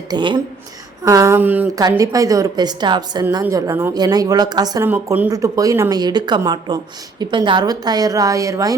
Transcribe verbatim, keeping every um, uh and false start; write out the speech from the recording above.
கண்டிப்பாக இது ஒரு பெஸ்ட் ஆப்ஷன் தான் சொல்லணும். ஏன்னா இவ்வளோ காசை நம்ம கொண்டுட்டு போய் நம்ம எடுக்க மாட்டோம். இப்போ இந்த அறுபத்தாயிரம் ஆயிரம் ரூபாயும்.